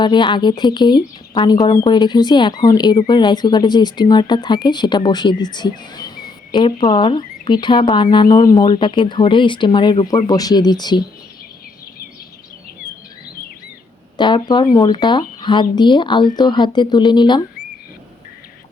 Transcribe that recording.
আগে থেকেই পানি গরম করে রেখেছি। এখন এর উপরে রাইস কুকারে যে স্টিমারটা থাকে সেটা বসিয়ে দিচ্ছি। এরপর পিঠা বানানোর মোলটাকে ধরে স্টিমারের উপর বসিয়ে দিচ্ছি। তারপর মোলটা হাত দিয়ে আলতো হাতে তুলে নিলাম।